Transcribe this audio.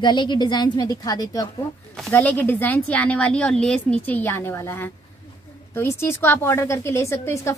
गले की डिजाइन मैं दिखा देती हूँ आपको। गले की डिजाइन ही आने वाली है और लेस नीचे ही आने वाला है। तो इस चीज को आप ऑर्डर करके ले सकते हो। इसका।